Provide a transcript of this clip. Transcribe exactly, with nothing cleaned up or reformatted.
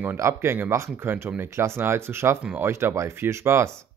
Und Abgänge machen könnte, um den Klassenerhalt zu schaffen. Euch dabei viel Spaß!